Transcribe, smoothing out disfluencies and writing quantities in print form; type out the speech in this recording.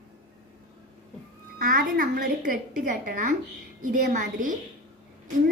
ആദ്യം നമ്മളൊരു കെട്ട് കെട്ടണം ഇതേമാതിരി.